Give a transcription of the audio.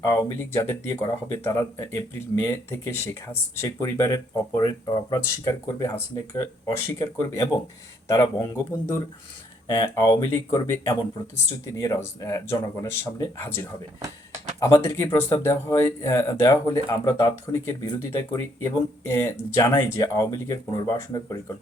আওয়ামী লীগ যাদের দিয়ে করা হবে তারা এপ্রিল মে থেকে শেখ পরিবারের অপরাধ স্বীকার করবে, হাসিনাকে অস্বীকার করবে এবং তারা বঙ্গবন্ধুর আওয়ামী লীগ করবে এমন প্রতিশ্রুতি নিয়ে জনগণের সামনে হাজির হবে। আমাদেরকে প্রস্তাব দেওয়া হলে আমরা তাৎক্ষণিকের বিরোধিতা করি এবং জানাই যে আওয়ামী লীগের পুনর্বাসনের পরিকল্পনা।